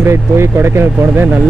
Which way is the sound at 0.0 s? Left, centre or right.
Right.